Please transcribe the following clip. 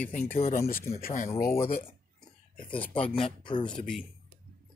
Anything to it, I'm just going to try and roll with it. If this bug net proves to be